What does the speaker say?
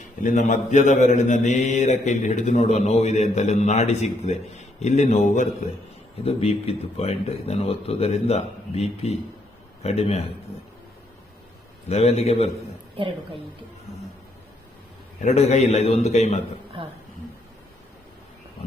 ಇಲ್ಲಿಂದ ಮಧ್ಯದ ಬೆರಳಿನ ನೇರಕ್ಕೆ ಇಲ್ಲಿ ಹಿಡಿದು ನೋಡುವ ನೋವಿದೆ ಅಂತ ಅಲ್ಲಿ ಒಂದು ನಾಡಿ ಸಿಗ್ತದೆ, ಇಲ್ಲಿ ನೋವು ಬರ್ತದೆ. ಇದು BP point. ಇದನ್ನು ಒತ್ತುವುದರಿಂದ BP ಕಡಿಮೆ ಆಗ್ತದೆ, ಲೆವೆಲ್ಗೆ ಬರ್ತದೆ. ಎರಡು ಕೈಗೆ. ಎರಡು ಕೈ ಇಲ್ಲ, ಇದು ಒಂದು ಕೈ ಮಾತ್ರ.